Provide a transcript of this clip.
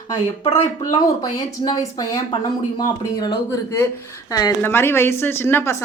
எப்படா இப்படிலாம் ஒரு பையன், சின்ன வயசு பையன் பண்ண முடியுமா அப்படிங்கிற அளவுக்கு இருக்குது. இந்த மாதிரி வயசு சின்ன பசங்க.